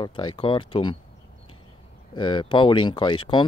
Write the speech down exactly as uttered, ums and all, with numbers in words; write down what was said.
Kartum, Paulinka és.